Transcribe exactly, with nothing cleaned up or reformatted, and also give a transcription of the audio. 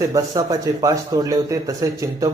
बस्सापाचे पाश तोडले होते. तसेच चिंत.